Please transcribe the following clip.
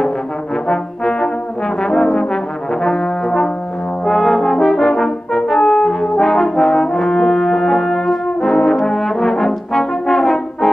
(no speech)